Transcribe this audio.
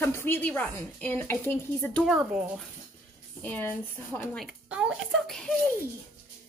Completely rotten. And I think he's adorable. And so I'm like, oh, it's okay.